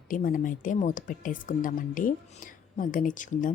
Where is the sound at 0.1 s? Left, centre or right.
Left.